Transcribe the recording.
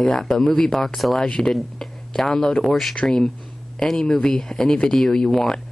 Like that. But MovieBox allows you to download or stream any movie, any video you want.